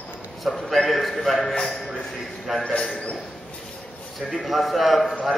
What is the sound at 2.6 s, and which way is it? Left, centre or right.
Speech, left.